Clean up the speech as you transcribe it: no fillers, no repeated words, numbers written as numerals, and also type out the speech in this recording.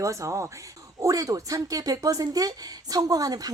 배워서 올해도 참깨 100% 성공하는